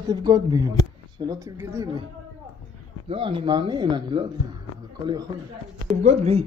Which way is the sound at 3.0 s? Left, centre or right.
Centre.